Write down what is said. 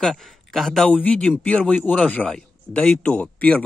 Когда увидим первый урожай. Да и то первый.